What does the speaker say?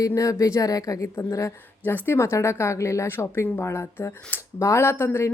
ಇನ್ನು ಬೇಜಾರು ಯಾಕಾಗಿತ್ತಂದ್ರೆ ಜಾಸ್ತಿ ಮಾತಾಡೋಕ್ಕಾಗಲಿಲ್ಲ, ಶಾಪಿಂಗ್ ಭಾಳ ಆತು. ಭಾಳ ಆತಂದ್ರೆ.